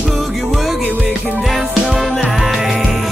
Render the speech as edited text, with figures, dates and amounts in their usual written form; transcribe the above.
Boogie woogie, we can dance all night.